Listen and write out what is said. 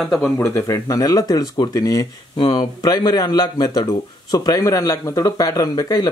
ಅಂತ ಬಂದ್ಬಿಡುತ್ತೆ ಫ್ರೆಂಡ್ಸ್. ನಾನೆಲ್ಲ ತಿಳಿಸ್ಕೊಡ್ತೀನಿ. Primary unlock method. So primary unlock method pattern ಬೇಕಾ ಇಲ್ಲ.